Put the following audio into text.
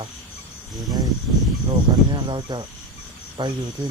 อยู่ในโลกอันนี้เราจะ ไปอยู่ที่